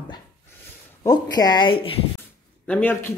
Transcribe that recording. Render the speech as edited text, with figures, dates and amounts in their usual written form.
Ok, la mia orchidea.